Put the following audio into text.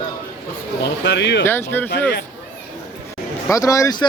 Balıklar yiyor. Genç görüşürüz. Patron hayırlı işler.